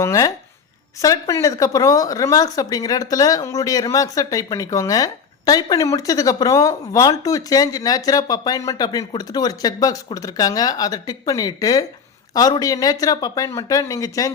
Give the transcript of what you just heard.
Select பண்ணினதுக்கப்புறம் remarks அப்படிங்கிற இடத்துல உங்களுடைய ரிமார்க்ஸை டைப் பண்ணிக்கோங்க. டைப் பண்ணி முடிச்சதுக்கப்புறம் "Want to change nature of appointment" அப்படின்னு கொடுத்துட்டு ஒரு செக் பாக்ஸ் கொடுத்துருக்காங்க. அதை டிக் பண்ணிவிட்டு அவருடைய நேச்சர் ஆஃப் அப்பாயின்மெண்ட்டை நீங்கள் சேஞ்ச்.